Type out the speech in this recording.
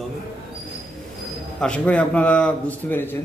হবে। আশা করি আপনারা বুঝতে পেরেছেন।